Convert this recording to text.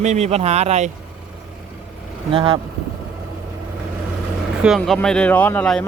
ไม่มีปัญหาอะไร นะครับ เครื่องก็ไม่ได้ร้อนอะไร